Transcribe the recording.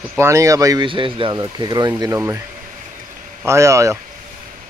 तो पानी का भाई विशेष ध्यान रखे करो इन दिनों में। आया आया।